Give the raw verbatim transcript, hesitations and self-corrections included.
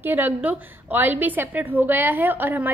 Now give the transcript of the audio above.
के रख दो। ऑयल भी सेपरेट हो गया है और हमारी।